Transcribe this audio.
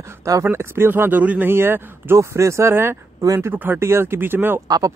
तो friend experience होना जरूरी नहीं है। जो फ्रेशर हैं 20 to 30 year के बीच में आप।